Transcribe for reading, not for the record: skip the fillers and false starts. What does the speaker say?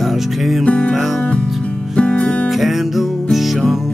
Stars came out, the candles shone.